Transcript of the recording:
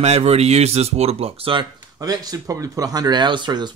May have already used this Waterbloc. So I've actually probably put 100 hours through this